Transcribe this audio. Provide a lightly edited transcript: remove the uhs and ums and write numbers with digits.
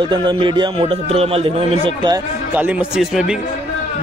के अंदर मीडियम मोटा सब तरह का माल देखने को मिल सकता है। काली मच्छी इसमें भी।